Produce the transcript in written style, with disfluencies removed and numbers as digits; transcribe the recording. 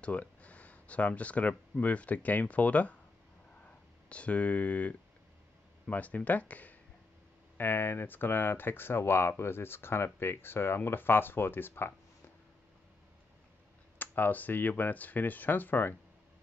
To it. So I'm just going to move the game folder to my Steam Deck, and it's gonna take a while because it's kind of big. So I'm gonna fast forward this part. I'll see you when it's finished transferring.